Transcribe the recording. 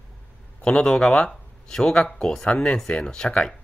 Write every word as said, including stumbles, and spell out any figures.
この動画は小学校さんねん生の社会。